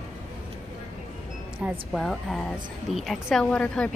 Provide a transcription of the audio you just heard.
As well as the XL watercolor.